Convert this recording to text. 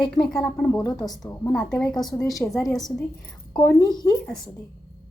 एकमेकाला आपण बोलत असतो, मग नातेवाईक असू दे, शेजारी असू दे, कोणीही असू दे.